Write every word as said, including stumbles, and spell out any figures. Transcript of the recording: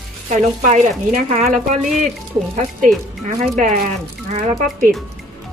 ใส่ลงไปแบบนี้นะคะ แล้วก็รีดถุงพลาสติกนะให้แบนนะคะแล้วก็ปิด